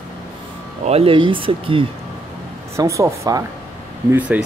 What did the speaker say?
Olha isso aqui. Isso é um sofá, 1.600.